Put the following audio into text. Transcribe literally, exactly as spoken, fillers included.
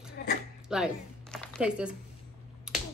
Like, taste this.